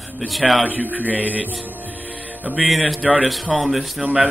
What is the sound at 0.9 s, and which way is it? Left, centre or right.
Speech, right.